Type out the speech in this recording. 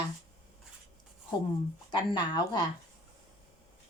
ห่มกันหนาวค่ะ